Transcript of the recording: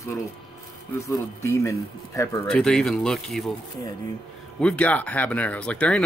This little demon pepper right here. Dude, they even look evil. Yeah, dude. We've got habaneros. Like, there ain't